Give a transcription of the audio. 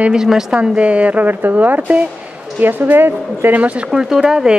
El mismo stand de Roberto Duarte y a su vez tenemos escultura de